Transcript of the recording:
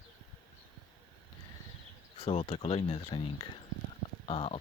W sobotę kolejny trening, a